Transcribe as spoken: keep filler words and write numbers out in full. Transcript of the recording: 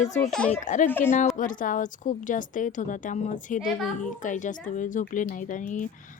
उठले, कारण की ना वरचा आवाज खूप जास्त येत होता, त्यामुळेच हे दोघंही काही जास्त वेळ झोपले नाहीत आणि.